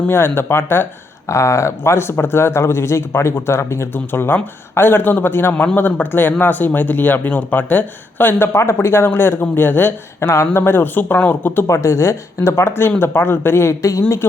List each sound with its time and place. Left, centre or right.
0.1 s speech: left
11.7 s speech: left